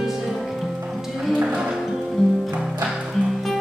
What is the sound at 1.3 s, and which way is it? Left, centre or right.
Music, right.